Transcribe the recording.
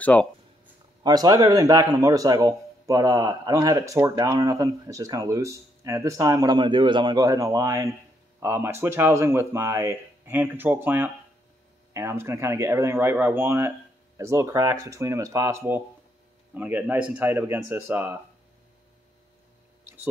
So, all right, so I have everything back on the motorcycle, but I don't have it torqued down or nothing. It's just kind of loose. And at this time, what I'm going to do is I'm going to go ahead and align my switch housing with my hand control clamp. And I'm just going to kind of get everything right where I want it, as little cracks between them as possible. I'm going to get it nice and tight up against this.